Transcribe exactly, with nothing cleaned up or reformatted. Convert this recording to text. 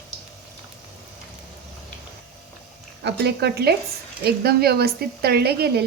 आपले कटलेट्स एकदम व्यवस्थित तळले गेलेले.